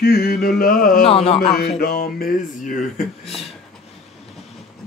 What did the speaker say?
Une larme Non, non, arrête. Dans mes yeux.